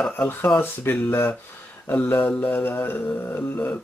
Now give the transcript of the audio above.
الخاص.